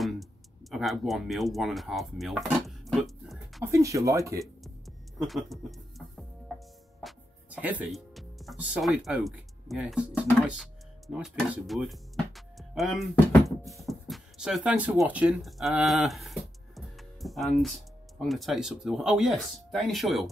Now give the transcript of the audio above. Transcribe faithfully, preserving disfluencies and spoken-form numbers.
About one mil, one and a half mil, but I think she'll like it. It's heavy, solid oak. Yes, it's a nice, nice piece of wood. Um, so thanks for watching, uh, and I'm gonna take this up to the, oh yes, Danish oil.